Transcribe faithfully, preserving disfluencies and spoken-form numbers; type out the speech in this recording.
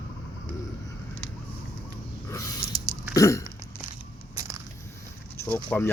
โชว์ความ